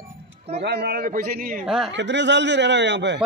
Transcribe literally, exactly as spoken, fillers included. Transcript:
मकान बनाने के पैसे नहीं है। हाँ। कितने साल से रह रहे हो यहाँ पे?